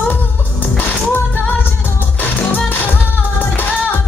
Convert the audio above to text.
私の。